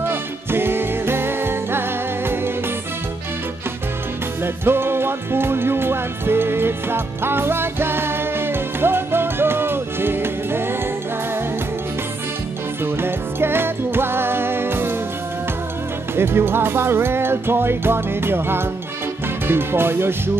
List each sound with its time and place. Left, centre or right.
0.0 s music: right
4.4 s music: right
12.8 s music: right
16.2 s music: right
19.2 s speech: right